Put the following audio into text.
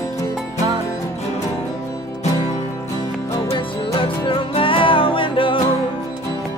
Getting harder to go. Oh, when she looks through my window.